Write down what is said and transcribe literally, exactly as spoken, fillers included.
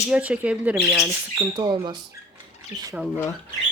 Video çekebilirim yani, sıkıntı olmaz. İnşallah.